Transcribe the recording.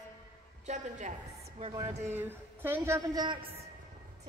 Jumping jacks. We're going to do 10 jumping jacks,